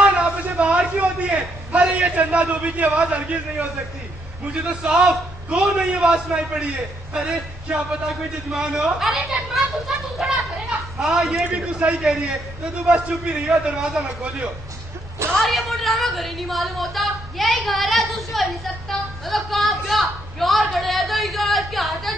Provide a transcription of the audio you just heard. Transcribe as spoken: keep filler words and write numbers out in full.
आपस से बाहर की होती है। अरे ये चंदा धोबी की आवाज हरगिज नहीं हो सकती। मुझे तो साफ दो नई आवाज सुनाई पड़ी है। अरे क्या पता कोई जजमान हो। अरे जजमान तुमसे तू खड़ा करेगा। हाँ ये भी तू सही कह रही है, तो तू बस चुप ही रही हो, दरवाजा न खोलियो। यार ये मोटरा में घर ही नहीं मालूम होता। यही घर है, दूसरा हो नहीं सकता। मतलब कहाँ गया यार, खड़े है तो इसके हाथ।